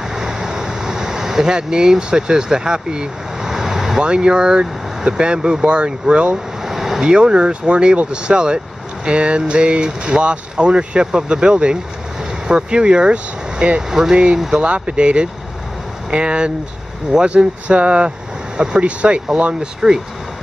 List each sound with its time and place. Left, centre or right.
0.1 s vehicle: centre
4.0 s speech: right
6.6 s vehicle: centre
7.0 s speech: right
14.1 s speech: right